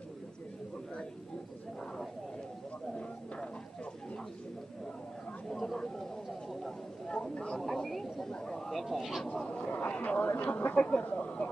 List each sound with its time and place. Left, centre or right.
5.5 s a sound: centre
7.1 s speech: centre
7.5 s speech: centre
8.6 s speech: centre
9.5 s speech: left
11.0 s a sound: left